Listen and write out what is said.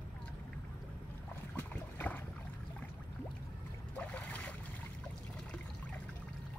(no speech)